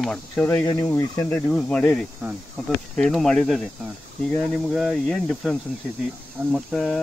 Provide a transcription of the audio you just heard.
Sir, ಈಗ ನೀವು vision red use ಮಾಡೀರಿ ಮತ್ತು ಸ್ಪ್ರೇನು ಮಾಡಿದಿರಿ. ಈಗ ನಿಮ್ಗೆ ಏನು ಡಿಫ್ರೆನ್ಸ್ ಅನ್ಸೈತಿ ಮತ್ತು?